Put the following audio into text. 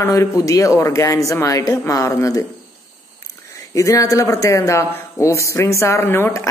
ഒരു പുതിയ ഓർഗാനിസം ആയിട്ട് മാറുന്നത്. ഇതിനകത്തുള്ള പ്രത്യേകത എന്താ? Offsprings are not